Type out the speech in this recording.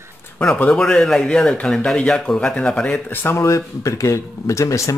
Bueno, podeu veure la idea del calendari ja colgat en la paret. Està molt bé perquè, vegem, estem